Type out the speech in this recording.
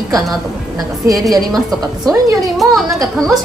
いかなと思って、なんかセールやりますとかってそういうよりも、なんか楽し